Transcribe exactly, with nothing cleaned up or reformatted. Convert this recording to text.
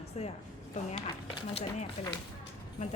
เสื้อตรงเนี้ยค่ะ มันจะแนบไปเลย มันจะ